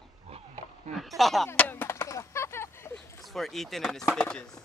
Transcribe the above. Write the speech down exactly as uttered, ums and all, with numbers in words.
It's for Ethan and his stitches.